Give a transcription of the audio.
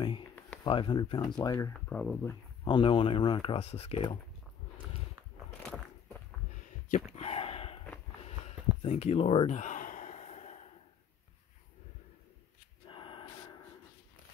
500 pounds lighter, probably. I'll know when I run across the scale. Yep. Thank you, Lord.